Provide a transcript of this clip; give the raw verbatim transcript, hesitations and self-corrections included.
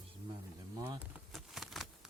Візьмемо димар.